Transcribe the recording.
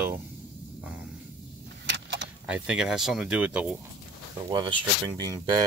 I think it has something to do with the weatherstripping being bad.